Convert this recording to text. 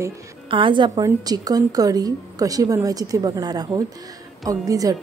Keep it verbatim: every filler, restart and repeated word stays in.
आज आपण chicken curry कशी बनवायची ते बघणार आहोत. अगदी झटपट.